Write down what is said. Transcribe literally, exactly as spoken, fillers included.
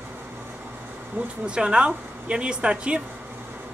Multifuncional e a minha estativa.